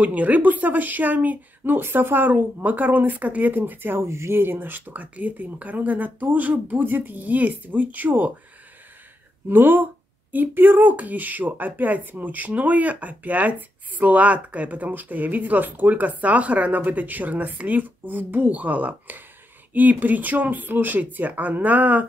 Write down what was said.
Сегодня рыбу с овощами, ну, сафару, макароны с котлетами, хотя уверена, что котлеты и макароны она тоже будет есть. Вы чё? Но и пирог еще опять мучное, опять сладкое, потому что я видела, сколько сахара она в этот чернослив вбухала. И причем, слушайте, она...